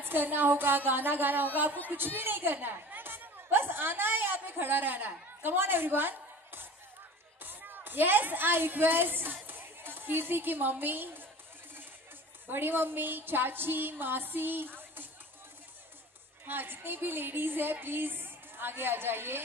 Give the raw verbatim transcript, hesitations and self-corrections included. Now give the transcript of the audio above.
करना होगा, गाना गाना होगा, आपको कुछ भी नहीं करना है, बस आना है, यहाँ पे खड़ा रहना है। Come on everyone. Yes, I request कीर्ति की मम्मी, बड़ी मम्मी, चाची, मासी, हाँ जितनी भी लेडीज है प्लीज आगे आ जाइए।